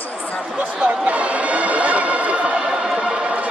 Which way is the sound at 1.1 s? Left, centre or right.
Right.